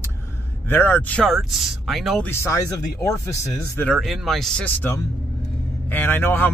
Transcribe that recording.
There are charts. I know the size of the orifices that are in my system, and I know how